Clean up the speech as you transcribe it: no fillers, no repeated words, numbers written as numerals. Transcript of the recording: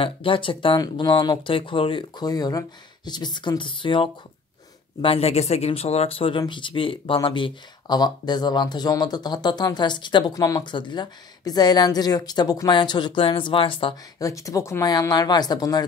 Gerçekten buna noktayı koyuyorum. Hiçbir sıkıntısı yok. Ben LGS girmiş olarak söylüyorum. Hiçbir bana bir dezavantaj olmadı. Hatta tam tersi kitap okuma maksadıyla bizi eğlendiriyor. Kitap okumayan çocuklarınız varsa ya da kitap okumayanlar varsa bunları